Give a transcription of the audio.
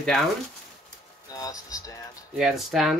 Down. No, that's the stand. Yeah, the stand.